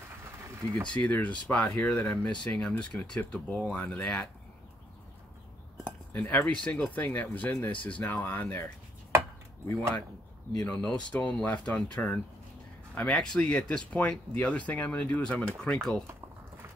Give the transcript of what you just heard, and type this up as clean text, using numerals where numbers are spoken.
If you can see, there's a spot here that I'm missing. I'm just going to tip the bowl onto that. And every single thing that was in this is now on there. We want, you know, no stone left unturned. I'm actually, at this point, the other thing I'm going to do is I'm going to crinkle.